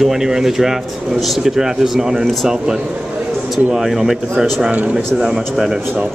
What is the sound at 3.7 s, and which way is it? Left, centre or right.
Speech, centre.